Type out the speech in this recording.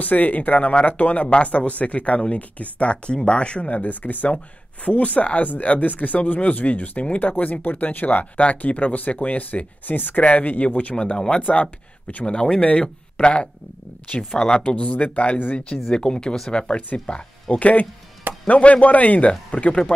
Você entrar na maratona, basta você clicar no link que está aqui embaixo na descrição. Fuça a descrição dos meus vídeos, tem muita coisa importante lá. Tá aqui para você conhecer. Se inscreve e eu vou te mandar um WhatsApp, vou te mandar um e-mail para te falar todos os detalhes e te dizer como que você vai participar, ok? Não vou embora ainda, porque eu preparei